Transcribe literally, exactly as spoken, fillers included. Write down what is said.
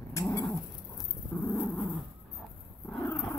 (no speech)